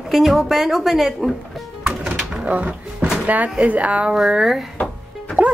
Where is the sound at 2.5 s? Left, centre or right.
Centre.